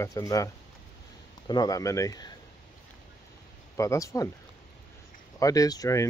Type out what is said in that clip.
In there, but not that many. But that's fun. Ideas